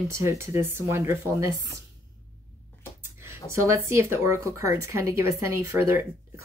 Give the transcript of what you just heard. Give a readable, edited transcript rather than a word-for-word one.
To this wonderfulness. So let's see if the oracle cards kind of give us any further